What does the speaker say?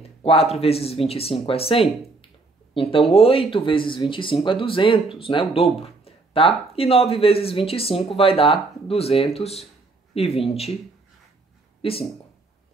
4 vezes 25 é 100. Então, 8 vezes 25 é 200, né? O dobro, tá? E 9 vezes 25 vai dar 225.